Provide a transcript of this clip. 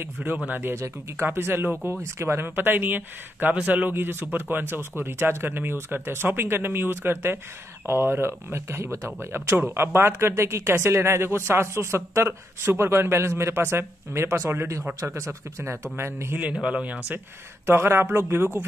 एक वीडियो बना दिया जाए, क्योंकि काफ़ी सारे लोगों को इसके बारे में पता ही नहीं है। काफ़ी सारे लोग ये जो सुपर कॉइन्स है उसको रिचार्ज करने में यूज़ करते हैं, शॉपिंग करने में यूज़ करते हैं, और मैं क्या ही बताऊँ भाई। अब छोड़ो, अब बात करते हैं कि कैसे लेना है। देखो 770 super coin balance मेरे पास है, मेरे पास ऑलरेडी हॉटस्टार का सब्सक्रिप्शन है, तो मैं नहीं लेने वाला हूँ यहाँ से। तो अगर आप लोग बेवकूफ़